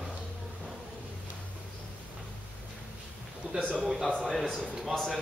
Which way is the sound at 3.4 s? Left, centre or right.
Right.